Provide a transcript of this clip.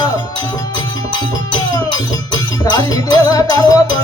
सारी देव तारो।